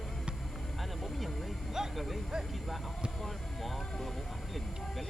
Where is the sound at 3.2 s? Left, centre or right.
Centre.